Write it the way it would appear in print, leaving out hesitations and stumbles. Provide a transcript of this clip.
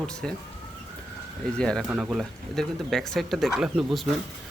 উঠছে। এই যে অ্যারাকোনাগুলো, এদের কিন্তু ব্যাক সাইডটা দেখলে আপনি বুঝবেন।